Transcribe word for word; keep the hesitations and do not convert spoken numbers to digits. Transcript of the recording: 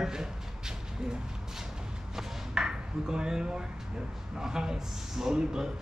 Yeah. We're going in more? Yep. Nice. Slowly but.